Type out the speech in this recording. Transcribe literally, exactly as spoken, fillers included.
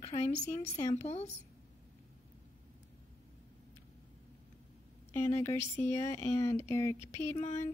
Crime scene samples. Anna Garcia and Eric Piedmont.